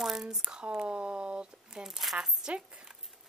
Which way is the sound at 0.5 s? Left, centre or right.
Right.